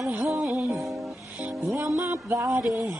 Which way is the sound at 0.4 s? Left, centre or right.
Right.